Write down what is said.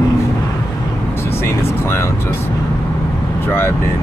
Just seen this clown just driving in.